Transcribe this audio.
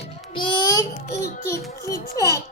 Bir, iki, çiçek.